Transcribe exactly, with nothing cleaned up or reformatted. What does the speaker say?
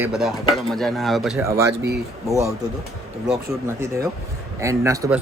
એ બધા હતા તો મજા ના આવે, પછી અવાજ બી બહુ આવતો હતો, તો બ્લોગ શૂટ નથી થયો. એન્ડ નાસ્તો.